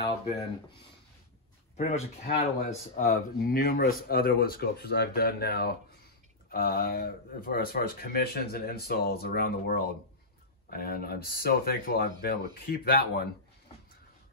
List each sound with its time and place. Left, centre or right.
0.0 s speech: left